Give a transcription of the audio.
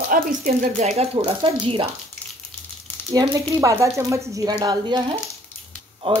अब इसके अंदर जाएगा थोड़ा सा जीरा। ये हमने करीब आधा चम्मच जीरा डाल दिया है। और